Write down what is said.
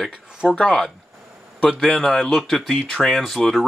For God. But then I looked at the transliteration.